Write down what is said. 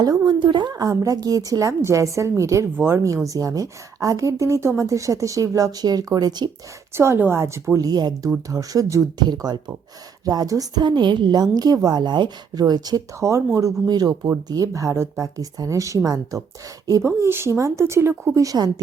Hello বন্ধুরা, আমরা গিয়েছিলাম জয়সলমীরের ওয়ার মিউজিয়ামে। আগের দিনই তোমাদের সাথে সেই ব্লগ শেয়ার করেছি। চলো আজ বলি এক দুর্ধর্ষ যুদ্ধের গল্প। রাজস্থানের লঙ্গেওয়ালায় রয়েছে থর মরুভূমির ওপর দিয়ে ভারত পাকিস্তানের সীমান্ত, এবং এই সীমান্ত ছিল খুবই শান্তি।